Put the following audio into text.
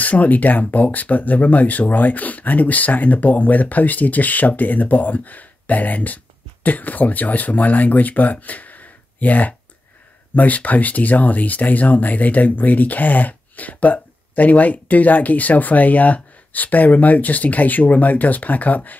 Slightly damp box, but the remote's all right. And it was sat in the bottom where the postie had just shoved it in the bottom. Bell end. Do apologise for my language, but yeah, most posties are these days, aren't they? They don't really care. But anyway, do that. Get yourself a spare remote just in case your remote does pack up.